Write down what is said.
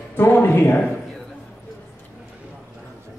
Tone here.